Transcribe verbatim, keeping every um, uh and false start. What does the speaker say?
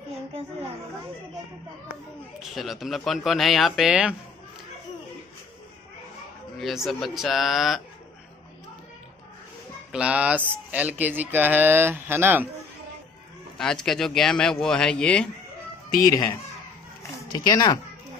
चलो, तुम लोग कौन कौन है यहाँ पे? ये सब बच्चा क्लास एल के जी का है, है ना। आज का जो गेम है वो है ये तीर है, ठीक है ना।